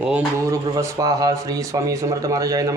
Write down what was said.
ओम भूर्भुवः स्वाहा. श्री स्वामी समर्थ महाराजाय नमः.